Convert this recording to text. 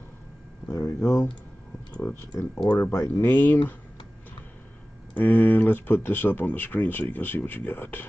There we go. So it's in order by name. And let's put this up on the screen so you can see what you got.